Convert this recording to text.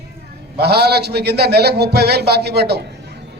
మహాలక్ష్మి కింద నెలకు 30,000 బాకీ పడ్డావు.